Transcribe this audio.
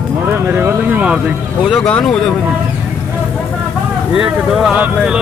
ماڑے میرے ول وی مار دے۔ ہو جاؤ گانہہ نوں، ہو جاؤ فیر۔ 1 2 8۔